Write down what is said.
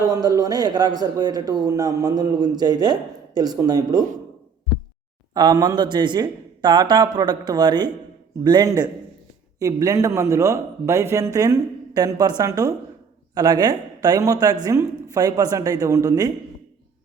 600లోనే ఎకరాకు సరిపోయేటట్టు ఉన్న మందుల గురించి అయితే తెలుసుకుందాం ఇప్పుడు. ఆ మందు వచ్చేసి టాటా ప్రొడక్ట్ వారి బ్లెండ్. ఈ బ్లెండ్ మందులో బైఫెంత్రిన్ 10%, అలాగే థైమోథాక్సిన్ 5% అయితే ఉంటుంది.